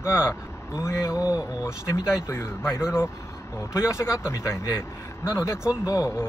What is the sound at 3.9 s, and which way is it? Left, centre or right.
Speech, left.